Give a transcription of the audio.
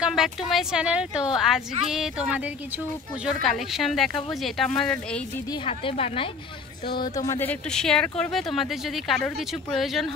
Welcome back to my channel. তো আজকে তোমাদের কিছু পুজোর কালেকশন দেখাবো, যেটা আমার এই দিদি হাতে বানায়। তো তোমাদের একটু শেয়ার করবে, তোমাদের যদি কারোর কিছু প্রয়োজন।